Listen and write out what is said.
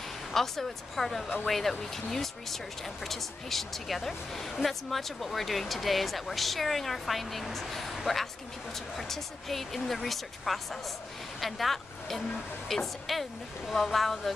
Also, it's part of a way that we can use research and participation together, and that's much of what we're doing today, is that we're sharing our findings, we're asking people to participate in the research process, and that in its end will allow the